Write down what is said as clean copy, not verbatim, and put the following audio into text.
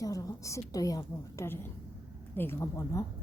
ကျတော့စစ်တော်ရပေါ်တက်တဲ့လေကောင်းပေါ့နော်။